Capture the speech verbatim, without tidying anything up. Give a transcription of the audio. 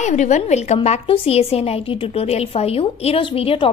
Everyone, welcome back to C S C and I T tutorial for you. ఈరోజు video.